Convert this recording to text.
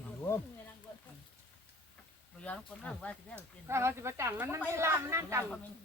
บ่ยอมคนนั่งว่าสิได้กิน ก็เขาสิมาจ้างมันมันเวลามันนั่งจัง